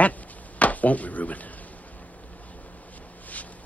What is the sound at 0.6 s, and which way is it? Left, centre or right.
Speech, left.